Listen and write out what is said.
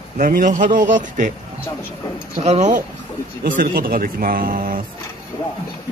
波の波動が起きて魚を寄せることができます。